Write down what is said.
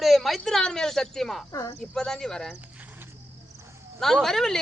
மைத்துனார் மேல சத்தியமா இப்பதாண்டி வரேன். நான் வரவில்லை.